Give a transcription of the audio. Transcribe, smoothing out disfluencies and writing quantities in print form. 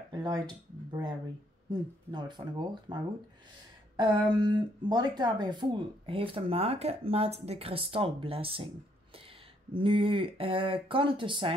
Lightbrary. Nooit van gehoord, maar goed. Wat ik daarbij voel, heeft te maken met de kristalblessing. Nu kan het dus zijn.